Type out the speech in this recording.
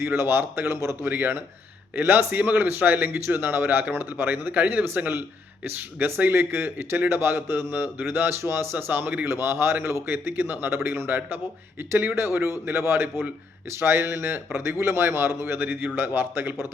രീതിയിലുള്ള വാർത്തകളും പുറത്തു വരികയാണ്. എല്ലാ സീമകളും ഇസ്രായേൽ ലംഘിച്ചു എന്നാണ് അവർ ആക്രമണത്തിൽ പറയുന്നത്. കഴിഞ്ഞ ദിവസങ്ങളിൽ ഗസയിലേക്ക് ഇറ്റലിയുടെ ഭാഗത്ത് നിന്ന് ദുരിതാശ്വാസ സാമഗ്രികളും ആഹാരങ്ങളും ഒക്കെ എത്തിക്കുന്ന നടപടികളുണ്ടായിട്ടുണ്ട്. അപ്പോൾ ഇറ്റലിയുടെ ഒരു നിലപാട് ഇപ്പോൾ ഇസ്രായേലിന് പ്രതികൂലമായി മാറുന്നു എന്ന രീതിയിലുള്ള വാർത്തകൾ പുറത്തു.